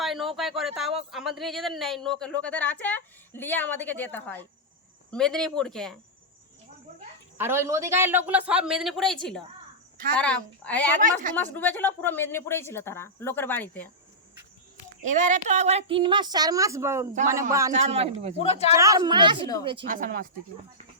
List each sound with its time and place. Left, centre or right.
0.0 s a sound: centre
1.1 s a woman's voice: centre
7.3 s a woman's voice: centre
11.0 s a man's voice: right
11.3 s speech: centre
15.0 s a woman's voice: right; by 17.1 s centre
17.7 s a man's voice: right
18.3 s speech: left
18.7 s a woman's voice: centre
19.8 s speech: right